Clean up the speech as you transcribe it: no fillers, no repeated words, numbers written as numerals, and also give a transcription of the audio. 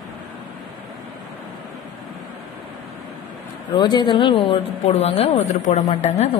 ரோஜா இதழ்கள் ஒவ்வொருத்தர் போடுவாங்க, ஒருத்தர் போட மாட்டாங்க. அது.